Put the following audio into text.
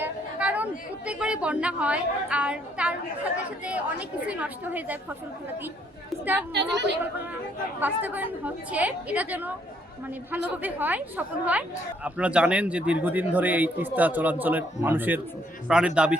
কারণ প্রত্যেকবারই বন্যা হয় আর তার সাথে সাথে অনেক কিছুই নষ্ট হয়ে যায় ফসল ফলাদি। তিস্তা মহাপরিকল্পনা বাস্তবায়ন হচ্ছে, এটা যেন মানে ভালোভাবে হয়, সফল হয়। আপনারা জানেন যে দীর্ঘদিন ধরে এই তিস্তা চরাঞ্চলের মানুষের প্রাণের দাবি।